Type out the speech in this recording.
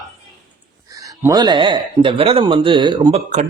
முதல்ல இந்த விரதம் வந்து ரொம்ப